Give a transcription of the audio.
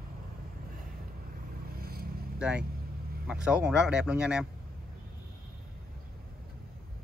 Đây, mặt số còn rất là đẹp luôn nha anh em.